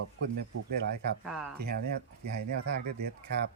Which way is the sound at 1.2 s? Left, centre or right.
Centre.